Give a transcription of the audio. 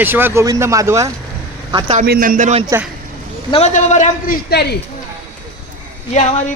केशवा गोविंद माधवा. आता आम्ही नंदनवनच्या. नमस्ते बाबा, रामकृष्ण हरी. ये हमारी.